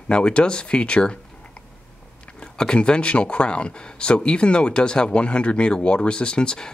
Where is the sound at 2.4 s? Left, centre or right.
Centre.